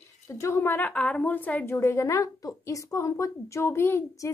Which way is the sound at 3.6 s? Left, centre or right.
Left.